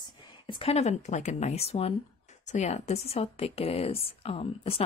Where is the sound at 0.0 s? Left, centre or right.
Centre.